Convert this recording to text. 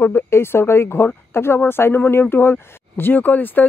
এই চৰকাৰী ঘৰ। তাৰপিছত আপোনাৰ 4 নম্বৰ নিয়মটো হ'ল, যিসকল স্থায়ী।